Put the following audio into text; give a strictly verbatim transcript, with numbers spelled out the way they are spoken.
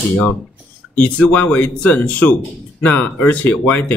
题哦，已知 y 为正数，那而且 y 等。